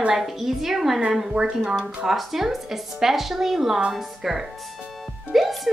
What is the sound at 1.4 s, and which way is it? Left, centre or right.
Speech, right.